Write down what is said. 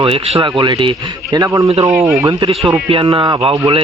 Extra quality, તેના પણ મિત્રો 2900 રૂપિયાના ભાવ બોલાઈ.